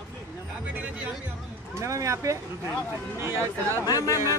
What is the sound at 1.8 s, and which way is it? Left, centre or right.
Speech, right.